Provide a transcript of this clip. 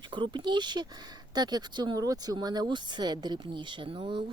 Крупніші, так як в цьому році у мене усе дрібніше. Ну,